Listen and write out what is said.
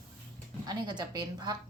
อันนี้ก็จะเป๋นผัก